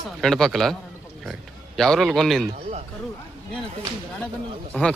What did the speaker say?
రెండు పక్కల. రైట్. ఎవరు వాళ్ళు కొన్నింది?